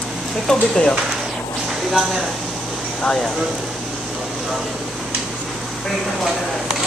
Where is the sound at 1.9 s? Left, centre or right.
Centre.